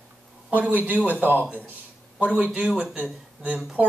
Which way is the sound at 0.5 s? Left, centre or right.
Right.